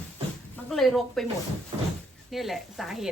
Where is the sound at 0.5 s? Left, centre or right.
Centre.